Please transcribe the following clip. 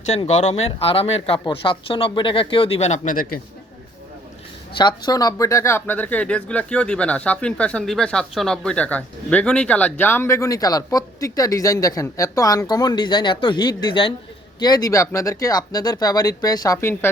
গরমের আরামের কাপড় 790 টাকা কেউ দিবেন আপনাদেরকে। 790 টাকা আপনাদেরকে এই ড্রেসগুলো কেউ দিবে না, শাফিন ফ্যাশন দিবে 790 টাকায়। বেগুনি কালার, জাম বেগুনি কালার, প্রত্যেকটা ডিজাইন দেখেন, এত আনকমন ডিজাইন, এত হিট ডিজাইন, কে দিবে আপনাদেরকে? আপনাদের ফেভারিট পেজ শাফিন।